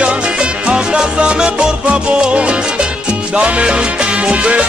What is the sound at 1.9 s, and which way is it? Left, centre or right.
Salsa music, right.